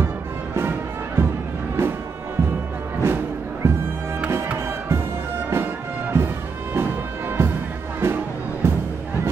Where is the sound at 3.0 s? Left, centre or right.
Right.